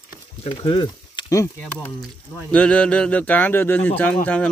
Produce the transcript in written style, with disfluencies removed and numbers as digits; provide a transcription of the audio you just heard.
จังคือ แกบ่องน้อย Đưa cá, đưa sang.